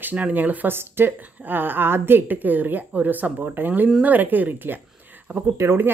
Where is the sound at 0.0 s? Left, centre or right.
Right.